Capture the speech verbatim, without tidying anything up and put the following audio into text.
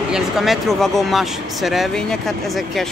Igen, ezek a Metro Vagon Más szerelvények, hát ezekkel.